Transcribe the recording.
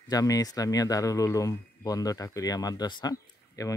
জামিয়া ইসলামিয়া দারুল উলুম বন্ধ ঠাকুরিয়া মাদ্রাসা। এবং